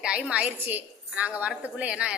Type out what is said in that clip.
Time ஆயிடுச்சு நாங்கள் வரத்துக்குள்ளே. ஏன்னா.